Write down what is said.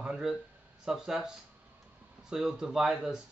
100 substeps. So you'll divide this